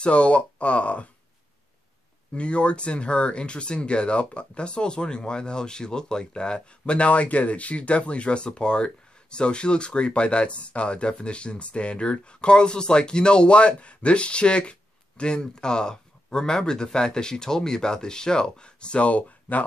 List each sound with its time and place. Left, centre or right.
0.0 s speech: left
2.3 s speech: left